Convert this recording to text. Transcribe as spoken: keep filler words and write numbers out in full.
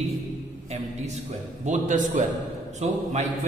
M T square, both the square. So my equation.